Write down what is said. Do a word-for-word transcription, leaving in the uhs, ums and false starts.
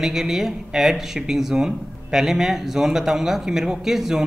के लिए add shipping zone, पहले मैं जोन बताऊंगा कि मेरे को किस जोन।